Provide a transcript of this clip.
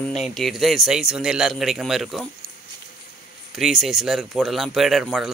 198 தான். இது சைஸ் வந்து எல்லோருக்கும் கிடைக்கிற மாதிரி இருக்கும். ஃப்ரீ சைஸில் இருக்கு, போடலாம். பேடர் மாடல்.